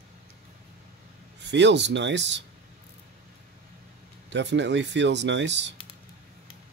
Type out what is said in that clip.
Feels nice. Definitely feels nice.